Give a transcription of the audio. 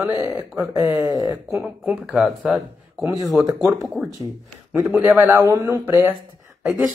É complicado, sabe? Como diz o outro, é corpo curtir. Muita mulher vai lá, o homem não presta. Aí deixa.